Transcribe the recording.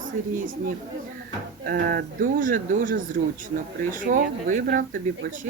Різні. Дуже-дуже зручно. Прийшов, вибрав тобі по черзі.